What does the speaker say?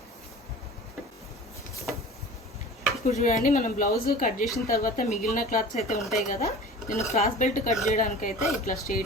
ఇప్పుడు చూడండి, మనం బ్లౌజ్ కట్ చేసిన తర్వాత మిగిలిన క్లాత్స్ అయితే ఉంటాయి కదా. నేను cross belt cut చేయడానికి అయితే ఇట్లా స్ట్రైట్.